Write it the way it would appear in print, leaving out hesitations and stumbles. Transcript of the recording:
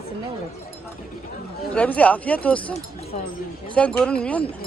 Ne olacak? Remzi afiyet olsun. Sen görünmüyorsun.